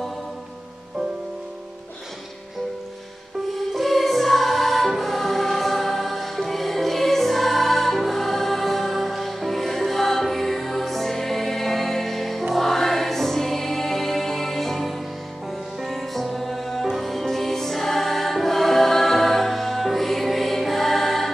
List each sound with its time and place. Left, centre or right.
3.5 s music: centre
12.5 s choir: centre
15.8 s music: centre